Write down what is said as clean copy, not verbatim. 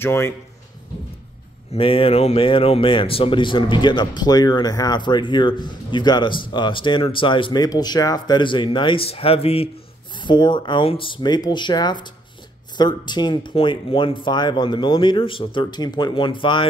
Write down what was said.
Joint. Man, oh man, oh man. Somebody's going to be getting a player and a half right here. You've got a standard size maple shaft. That is a nice heavy 4-ounce maple shaft. 13.15 on the millimeter, so 13.15.